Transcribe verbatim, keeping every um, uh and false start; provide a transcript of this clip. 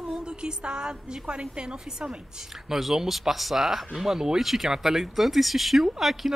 Mundo que está de quarentena oficialmente. Nós vamos passar uma noite, que a Natália tanto insistiu, aqui na